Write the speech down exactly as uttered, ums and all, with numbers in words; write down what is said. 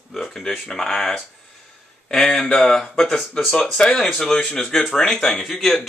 the condition of my eyes. And uh, but the, the saline solution is good for anything. If you get